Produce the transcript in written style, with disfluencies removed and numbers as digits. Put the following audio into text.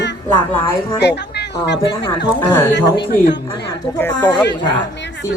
หลากหลายทั้งเป็นอาหารท้อง อาหารท้องถิ่น อาหารทั่วไป นะคะศิ